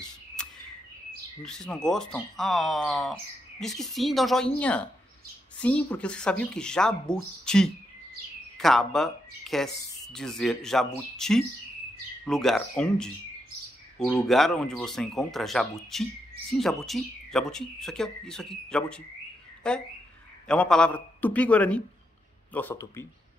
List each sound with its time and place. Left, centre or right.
1.4 s speech: centre